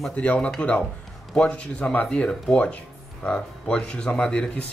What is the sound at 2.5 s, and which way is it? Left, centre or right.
Speech, centre.